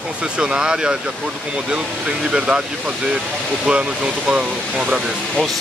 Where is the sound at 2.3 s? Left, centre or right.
Centre.